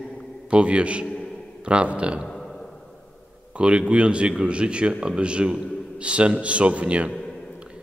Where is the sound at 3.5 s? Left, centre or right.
Centre.